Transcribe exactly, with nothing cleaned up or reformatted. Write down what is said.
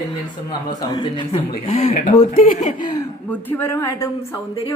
Indians നമ്മൾ south Indians വിളിക്കുന്നത് കേട്ടോ. ബുദ്ധി ബുദ്ധിപരമായിട്ടും സൗന്ദര്യ.